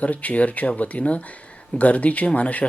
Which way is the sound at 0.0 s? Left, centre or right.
Left.